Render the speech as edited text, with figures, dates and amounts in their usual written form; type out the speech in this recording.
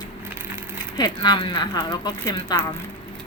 เผ็ดนำนะคะ แล้วก็เค็มตาม